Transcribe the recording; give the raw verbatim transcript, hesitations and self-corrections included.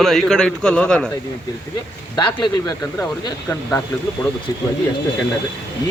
ಈ ಕಡೆ ಇಟ್ಕೊಳ್ಳ ಹೋಗೋಣ. ಮಾಡ್ತಾ ಇದೀವಿ ಅಂತ ಹೇಳ್ತೀವಿ. ದಾಖಲೆಗಳು ಬೇಕಂದ್ರೆ ಅವರಿಗೆ ಕಣ್ ದಾಖಲೆಗಳು ಕೊಡೋದಕ್ಕೆ ಸಿದ್ಧವಾಗಿ ಎಷ್ಟು ಟೆಂಡರ್ ಈ.